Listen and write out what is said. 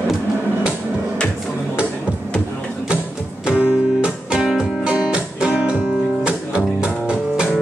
C'est quand même entraînement, de l'entraînement. Et mercredi, ça va.